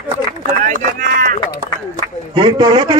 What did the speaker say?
एक तो लोकल।